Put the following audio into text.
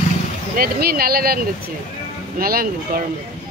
நேற்று மீன் நல்லா தான் இருந்துச்சு, நல்லா இருந்தது குழம்பு.